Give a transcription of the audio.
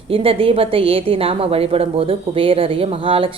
இந்த தீபத்தை ஏற்றி நாம் வழிபடும் போது குபேரரையும் மகாலட்சுமி.